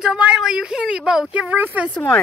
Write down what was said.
Delilah, you can't eat both. Give Rufus one.